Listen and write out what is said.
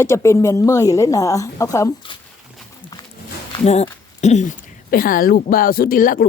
จะเป็นเหมียนเมยเลยนะ เอาคำนะ ไปหาลูกบ่าวสุดที่รัก